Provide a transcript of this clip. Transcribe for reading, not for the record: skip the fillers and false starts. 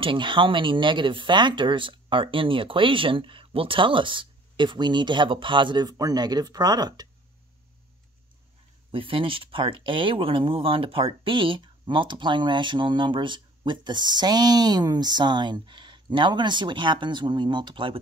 How many negative factors are in the equation will tell us if we need to have a positive or negative product. We finished part A. We're going to move on to part B, multiplying rational numbers with the same sign. Now we're going to see what happens when we multiply with